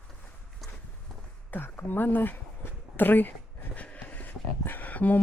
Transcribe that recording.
Так, у мене три.